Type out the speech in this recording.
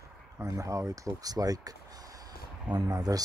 And how it looks like on other